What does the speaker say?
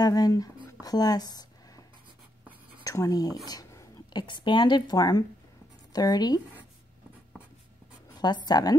7 plus 28. Expanded form, 30 plus 7.